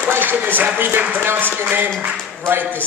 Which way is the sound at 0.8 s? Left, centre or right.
Right.